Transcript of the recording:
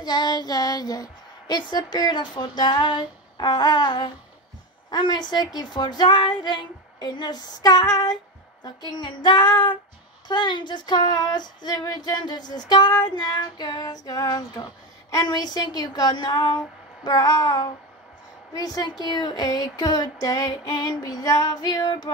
Yeah. It's a beautiful day. I'm a sicky for riding in the sky, looking and down, planes just cars, the genders the sky now, girls, girls, go. And we think you got no, bro. We think you a good day, and we love you, bro.